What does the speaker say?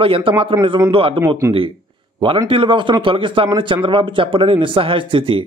ఎంత మాత్రం నిజముందో అర్థమవుతుంది. వాలంటీర్ల వ్యవస్థను తొలగిస్తామని చంద్రబాబు చెప్పలేని నిస్సహాయ స్థితి.